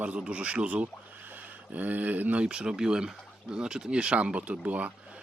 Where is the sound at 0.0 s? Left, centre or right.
Right.